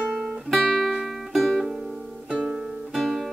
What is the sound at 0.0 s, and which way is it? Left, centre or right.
Music, centre.